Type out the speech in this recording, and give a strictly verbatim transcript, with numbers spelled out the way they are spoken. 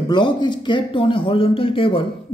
Block is kept on a horizontal table.